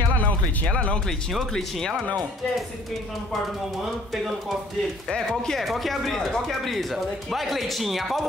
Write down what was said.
Ela não, Cleitinho, ela não, Cleitinho. Ô, Cleitinho, ela não. É, você fica entrando no quarto do meu mano, pegando o cofre dele. É, qual que é? Qual que é a brisa? Qual que é a brisa? Vai, Cleitinho, apalpa.